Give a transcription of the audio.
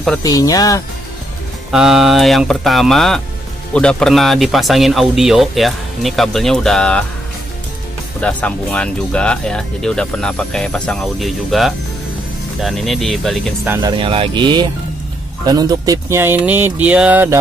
Sepertinya yang pertama udah pernah dipasangin audio ya. Ini kabelnya udah sambungan juga ya. Jadi udah pernah pakai pasang audio juga. Dan ini dibalikin standarnya lagi. Dan untuk tipnya ini dia.